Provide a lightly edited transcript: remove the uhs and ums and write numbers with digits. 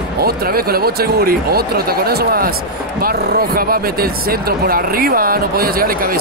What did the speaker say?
Otra vez con la bocha el Guri, otro taconazo más. Va Roja, va a meter el centro por arriba, no podía llegar el cabezazo.